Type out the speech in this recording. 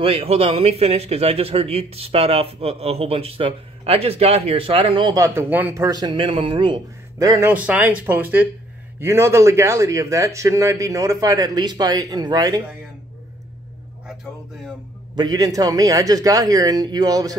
Wait, hold on. Let me finish because I just heard you spout off a whole bunch of stuff. I just got here, so I don't know about the one person minimum rule. There are no signs posted. You know the legality of that. Shouldn't I be notified at least by in writing? Saying, I told them. But you didn't tell me. I just got here and you all of a sudden.